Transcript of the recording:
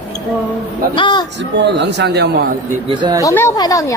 啊！直播能删掉吗？你现在我没有拍到你。